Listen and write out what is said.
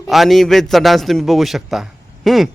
आणि वेदचा डान्स तुम्ही बघू शकता.